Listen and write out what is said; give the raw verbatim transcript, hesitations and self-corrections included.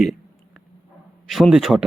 সন্ধে ছটা।